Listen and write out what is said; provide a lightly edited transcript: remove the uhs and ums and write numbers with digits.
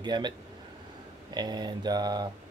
Gamut, and